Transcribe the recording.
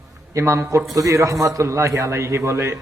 ইমাম কুরতুবী রহমাতুল্লাহি আলাইহি বলে।